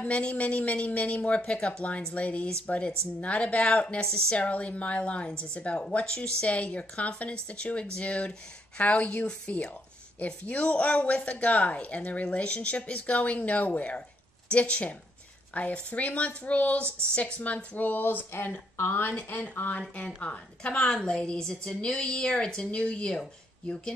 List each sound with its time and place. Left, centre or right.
0.0 s speech: left
20.2 s speech: left